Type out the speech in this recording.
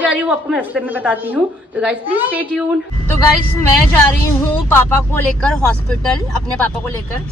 जा रही हूँ आपको मैं रास्ते में बताती हूँ, तो guys please stay tune. तो गाइस मैं जा रही हूँ पापा को लेकर हॉस्पिटल, अपने पापा को लेकर।